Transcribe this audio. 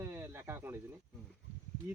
ಲೆಕ್ಕ ಹಾಕೊಂಡಿದ್ದೀನಿ. ಈ.